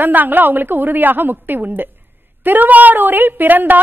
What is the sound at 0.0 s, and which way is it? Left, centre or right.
A woman's voice, right.